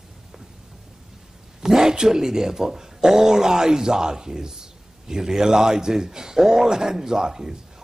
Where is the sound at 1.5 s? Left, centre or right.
Centre.